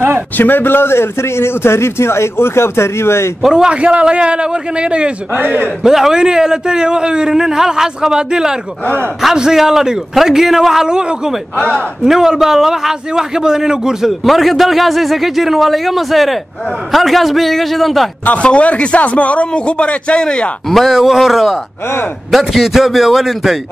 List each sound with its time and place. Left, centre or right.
0.4 s speech: left
3.4 s a man's voice: centre
5.3 s a man's voice: right
5.9 s a man's voice: centre
14.2 s a man's voice: centre
18.2 s a man's voice: left
20.7 s a man's voice: centre